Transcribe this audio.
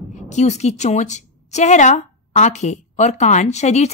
कि उसकी चोंच, चेहरा, आंखें और कान शरीर से।